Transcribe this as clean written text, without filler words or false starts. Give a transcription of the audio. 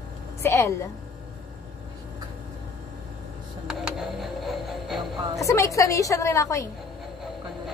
Si L. Kasi may explanation rin ako eh.